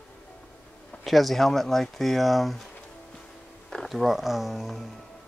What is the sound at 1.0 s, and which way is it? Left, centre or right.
Speech, centre.